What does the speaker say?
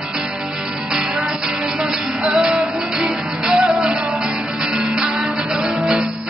And I see as much from other people's world. I notice.